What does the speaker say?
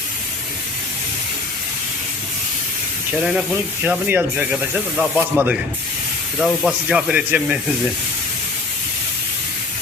Kelaynak bunun kitabını yazmış arkadaşlar da daha basmadık. Kitabı basınca haber edeceğim ben size.